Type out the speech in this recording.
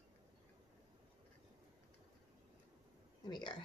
There we go.